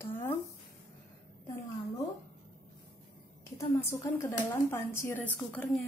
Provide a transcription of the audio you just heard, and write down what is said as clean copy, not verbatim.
Dan lalu kita masukkan ke dalam panci rice cookernya.